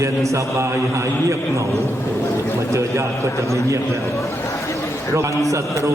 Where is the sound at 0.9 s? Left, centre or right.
Right.